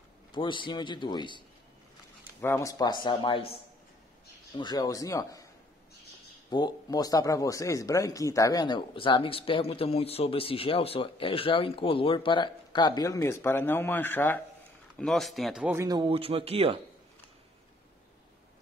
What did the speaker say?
Por cima de dois. Vamos passar mais um gelzinho, ó. Vou mostrar pra vocês, branquinho, tá vendo? Os amigos perguntam muito sobre esse gel, só é gel incolor para cabelo mesmo, para não manchar o nosso tento. Vou vir no último aqui, ó.